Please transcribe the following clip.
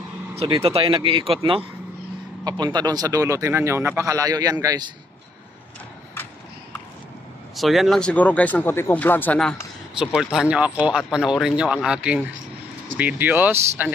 So dito tayo nag-iikot, no? Papunta doon sa dulo. Tingnan nyo, napakalayo yan, guys. So yan lang siguro, guys, ang konti kong vlog. Sana suportahan nyo ako at panoorin nyo ang aking videos. And